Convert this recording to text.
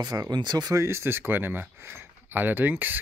Und so viel ist es gar nicht mehr. Allerdings